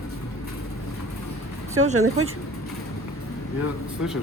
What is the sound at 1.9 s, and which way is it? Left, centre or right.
Speech, right.